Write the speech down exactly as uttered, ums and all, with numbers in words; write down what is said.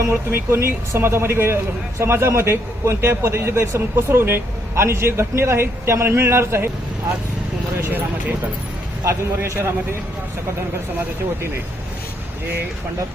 त्यामुळे तुम्ही कोणी समाजामध्ये गैर समाजामध्ये कोणत्याही पद्धतीचे गैरसमज पसरवू नये आणि जे घटनेत आहे ते आम्हाला मिळणारच आहे. आज उमरगा शहरामध्ये आज उमरगा शहरामध्ये सकल धनगर समाजाच्या वतीने जे पंडित.